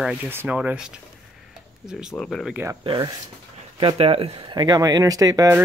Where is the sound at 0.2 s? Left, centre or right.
Right.